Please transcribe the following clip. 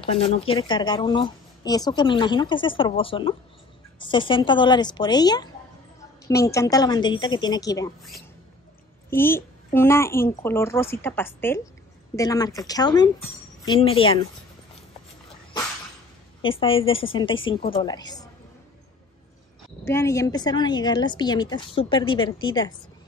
Cuando no quiere cargar uno, eso que me imagino que es estorboso, ¿no? $60 por ella. Me encanta la banderita que tiene aquí, vean. Y una en color rosita pastel de la marca Calvin en mediano. Esta es de $65. Vean, ya empezaron a llegar las pijamitas súper divertidas.